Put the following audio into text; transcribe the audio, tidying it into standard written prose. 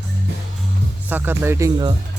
ಸಖತ್ ಲೈಟಿಂಗ್.